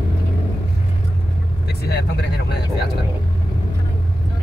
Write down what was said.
Taxi hai thang berai nai rao le, ya chula.